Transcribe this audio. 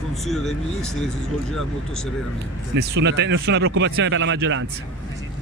Consiglio dei Ministri che si svolgerà molto serenamente. Nessuna preoccupazione per la maggioranza.